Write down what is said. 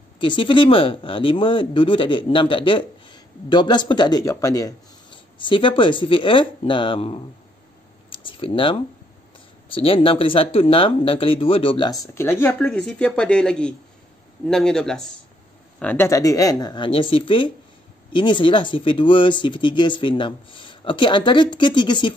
Okey, sifir 5. 5, 2, 2 tak ada. 6 tak ada. 12 pun tak ada jawapan dia. Sifir apa? Sifir 6. Sifir 6. Maksudnya 6 kali 1, 6. 6 kali 2, 12. Okey, lagi apa lagi? Sifir apa ada lagi? 6 dengan 12. Dah tak ada kan? Hanya sifir ini sajalah. Sifir 2, sifir 3, sifir 6. Okey, antara ketiga sifir